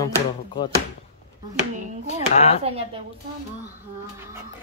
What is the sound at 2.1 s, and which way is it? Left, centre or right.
Speech, centre.